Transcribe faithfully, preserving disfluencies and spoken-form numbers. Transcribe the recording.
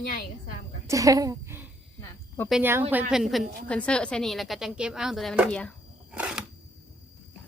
ใหญ่ก็ซ้ำกัน บ่เป็นหยังเพิ่นเพิ่นเพิ่นเพิ่นเซอะใส่นี่แล้วก็จังเก็บเอาตัวใดมันเหีย